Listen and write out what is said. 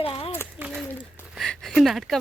ನಾಟಕ.